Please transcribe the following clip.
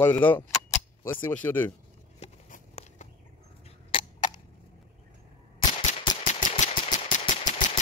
Load it up. Let's see what she'll do.